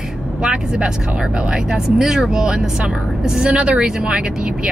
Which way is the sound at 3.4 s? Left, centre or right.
Right.